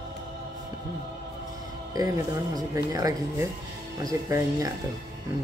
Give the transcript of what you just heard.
Ini teman masih banyak lagi ya, masih banyak tuh.